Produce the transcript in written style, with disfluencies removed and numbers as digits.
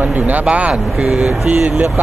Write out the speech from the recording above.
มันอยู่หน้าบ้านคือที่เลือกตั้ง